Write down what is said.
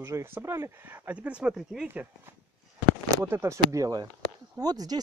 Уже их собрали. А теперь смотрите, видите? Вот это все белое. Вот здесь.